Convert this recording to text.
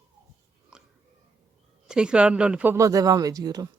Tekrar lollipopla devam ediyorum.